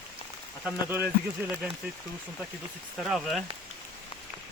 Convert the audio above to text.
A tam na dole jest ich o wiele więcej, to już są takie dosyć starawe.